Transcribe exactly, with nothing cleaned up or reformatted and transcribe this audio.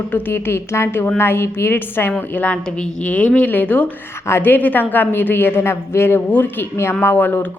తీటి ఇట్లాంటివి ఉన్నాయి, periods time ఇలాంటివి ఏమీ లేదు. అదేవిధంగా మీరు ఏదైనా వేరే ఊరికి, మీ అమ్మ వాళ్ళ ఊరికి.